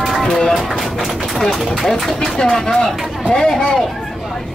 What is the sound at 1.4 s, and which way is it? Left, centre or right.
A man's voice, centre.